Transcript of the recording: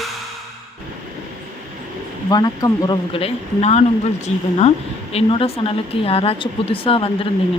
வணக்கம் உறவுகளே, நான் உங்கள் ஜீவனா. என்னோட சேனலுக்கு யாராச்சும் புதுசாக வந்திருந்தீங்கன்னா.